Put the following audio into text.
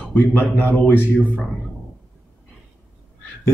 We might not always hear from.